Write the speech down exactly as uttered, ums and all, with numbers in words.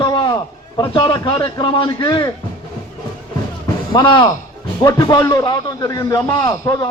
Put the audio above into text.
ప్రచార కార్యక్రమానికి మన గొట్టిపాళ్ళు రావడం జరిగింది. అమ్మా సోదరు.